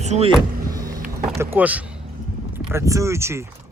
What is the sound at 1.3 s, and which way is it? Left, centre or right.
Speech, centre.